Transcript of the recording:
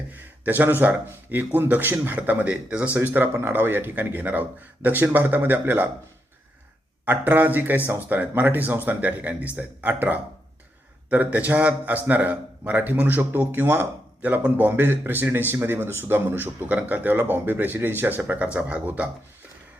त्याच्यानुसार एकूण दक्षिण भारतामध्ये त्याचा सविस्तर आपण आढावा या ठिकाणी घेणार आहोत. दक्षिण भारतामध्ये आपल्याला 18 जी काही संस्थान आहेत, मराठी संस्थान त्या ठिकाणी दिसत आहेत 18. तर त्याच्यात असणारं मराठी म्हणू शकतो किंवा ज्याला आपण बॉम्बे प्रेसिडेन्सीमध्ये सुद्धा म्हणू शकतो, कारण का त्यावेळेला बॉम्बे प्रेसिडेन्सी अशा प्रकारचा भाग होता.